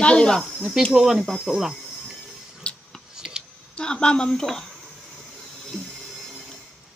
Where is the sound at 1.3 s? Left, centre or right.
Centre.